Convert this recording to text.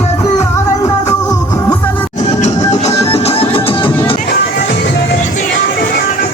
కేసీఆర్ అయినాడు. ముసలి.